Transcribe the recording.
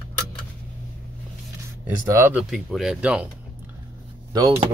It's the other people that don't. Those are the